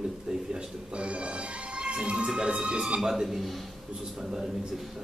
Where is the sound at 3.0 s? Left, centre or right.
Centre.